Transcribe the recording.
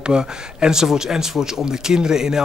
Enzovoorts, enzovoorts, om de kinderen in